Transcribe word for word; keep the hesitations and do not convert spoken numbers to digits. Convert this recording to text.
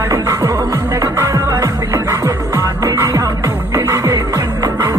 മുണ്ടകപ്പാടവരമ്പിൽ വെച്ച് മാൻമിഴിയാം പൂങ്കിളിയെ കണ്ടു.